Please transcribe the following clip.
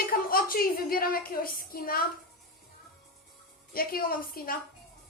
Zamykam oczy i wybieram jakiegoś skina. Jakiego mam skina?